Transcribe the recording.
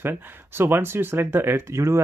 Well. So once you select the earth, you do